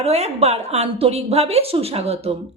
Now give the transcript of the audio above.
আরও একবার আন্তরিকভাবে সুস্বাগতম।